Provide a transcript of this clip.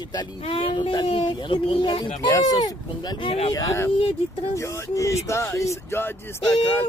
Tá limpando, ponga limpiar, só se ponga limpiar. Alegria de transmitir. George está.